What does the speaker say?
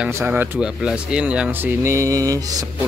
Yang sana 12 in, yang sini 10.